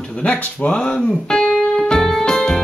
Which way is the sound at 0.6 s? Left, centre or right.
Left.